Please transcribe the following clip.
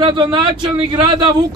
Gradonačelnik grada Vukovara.